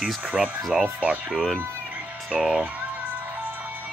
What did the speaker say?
He's corrupt as all fuck, dude. So.